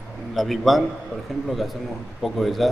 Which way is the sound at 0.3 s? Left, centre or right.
Centre.